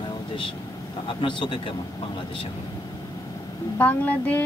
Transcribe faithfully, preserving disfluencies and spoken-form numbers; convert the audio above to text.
বাংলাদেশ আপনার চোখে কেমন বাংলাদেশ এখন? বাংলাদেশ।